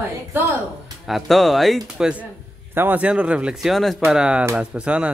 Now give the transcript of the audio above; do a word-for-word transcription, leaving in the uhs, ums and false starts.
Todo. A todo. Ahí pues estamos haciendo reflexiones para las personas.